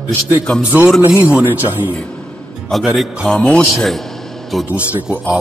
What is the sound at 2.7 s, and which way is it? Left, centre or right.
A man's voice, centre.